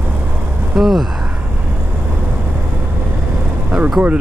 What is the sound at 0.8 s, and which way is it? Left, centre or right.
Speech, centre.